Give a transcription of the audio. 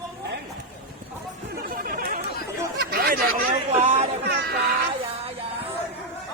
เฮ้ยเด็กเร็วกว่าเด็กเร็วกว่าอย่าอย่า